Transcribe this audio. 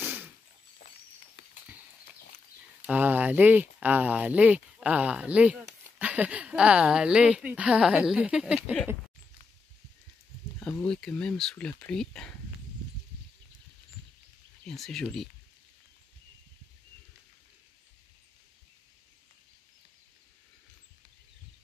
Allez, allez, allez, allez, allez. Avouez que même sous la pluie, eh bien c'est joli.